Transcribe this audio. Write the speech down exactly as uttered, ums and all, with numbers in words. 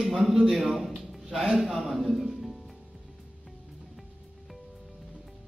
मंत्र दे रहा हूं, शायद काम आ जाए सबके।